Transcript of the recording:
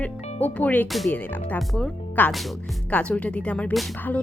ওপরে একটু দিয়ে নিলাম। তারপর কাজলটা দিতে আমার বেশ ভালো।